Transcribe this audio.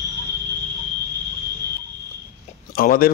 আমাদের।